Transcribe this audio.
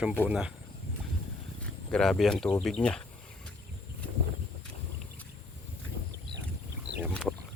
Po na grabe ang tubig niya. Ayan po.